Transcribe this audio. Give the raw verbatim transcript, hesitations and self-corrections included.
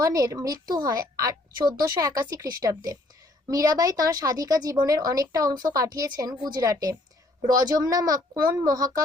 মৃত্যু হয় আট চোদ্দোশো একাশি খ্রিস্টাব্দে। মীরাবাই তাঁর সাধিকা জীবনের অনেকটা অংশ কাটিয়েছেন গুজরাটে। রজমনামা কোন মহাকাব্য?